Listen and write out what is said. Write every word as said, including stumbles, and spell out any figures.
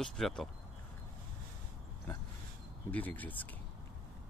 Спрятал? На, бери грецкий.